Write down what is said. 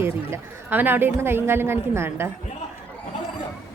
കയറിയില്ല. അവൻ അവിടെ ഇരുന്ന് കൈയും കാലും കാണിക്കുന്നുണ്ട.